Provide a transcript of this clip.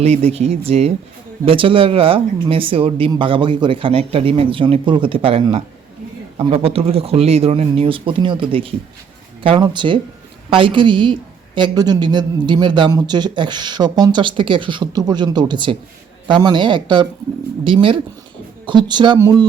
দেখি যে ব্যাচেলাররা মেসেও ডিম ভাগাভাগি করে খান, একটা ডিম একজনে পুরো খেতে পারেন না। আমরা পত্রপত্রিকা খুললেই এই ধরনের নিউজ প্রতিনিয়ত দেখি। কারণ হচ্ছে পাইকারি এক ডজন ডিমের দাম হচ্ছে 150 থেকে 170 পর্যন্ত উঠেছে। তার মানে একটা ডিমের খুচরা মূল্য।